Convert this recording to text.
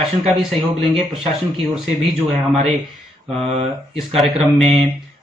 प्रशासन का भी सहयोग लेंगे। प्रशासन की ओर से भी जो है हमारे इस कार्यक्रम में।